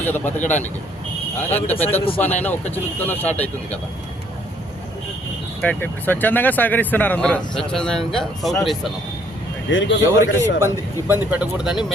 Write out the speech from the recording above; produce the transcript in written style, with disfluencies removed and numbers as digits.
కదా బతకడానికి. ఎంత పెద్ద తుఫాన్ అయినా ఒక్క చినుకుతోనే స్టార్ట్ అవుతుంది కదా. రైట్, ఇప్పుడు స్వచ్ఛందంగా సహకరిస్తున్నారు అందరూ. స్వచ్ఛందంగా సౌకరిస్తున్నాం. ఎవరికి ఇబ్బంది పెట్టకూడదని.